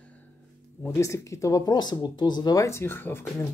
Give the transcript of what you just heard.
Вот если какие-то вопросы будут, то задавайте их в комментариях.